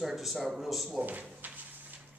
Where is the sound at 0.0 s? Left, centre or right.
Centre.